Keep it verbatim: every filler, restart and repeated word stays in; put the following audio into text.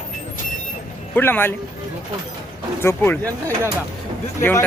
कुठला माल आहे? चोपूळ. घेऊन.